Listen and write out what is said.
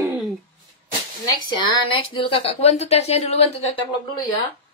Next ya, next dulu kakakku, bantu tesnya dulu, bantu tap love dulu ya.